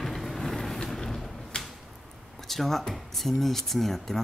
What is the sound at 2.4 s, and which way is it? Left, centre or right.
Speech, centre.